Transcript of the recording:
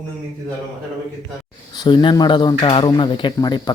So ಇನ್ನೇನು ಮಾಡೋದು ಅಂತ ಆ ರೂಮ್ನ ವೆಕೇಟ್ ಮಾಡಿ.